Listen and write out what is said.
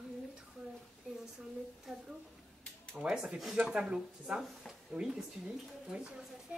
C'est un autre tableau. Ouais, ça fait plusieurs tableaux, c'est ça? Oui, qu'est-ce que tu dis? Oui. Plusieurs affaires.